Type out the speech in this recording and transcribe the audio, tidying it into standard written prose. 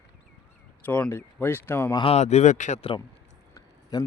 చూడండి, వైష్ణవ మహాదివ్యక్షేత్రం.